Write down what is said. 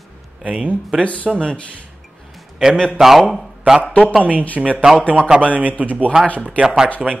É impressionante. É metal, tá? Totalmente metal, tem um acabamento de borracha, porque é a parte que vai